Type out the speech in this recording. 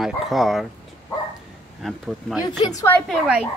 My card and put my You can swipe it right.